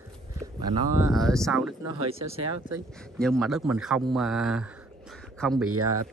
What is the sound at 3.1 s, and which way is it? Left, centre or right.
A man's voice, centre.